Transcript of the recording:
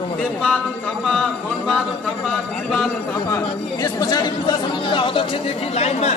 देवबहादुर थापा, मनबहादुर थापा, वीरबहादुर थापा। त्यस पछाडि पूजा समितिका अध्यक्षदेखि लाइनमा।